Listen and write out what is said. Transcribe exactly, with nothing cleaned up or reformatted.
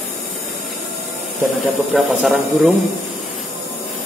Dan ada beberapa sarang burung.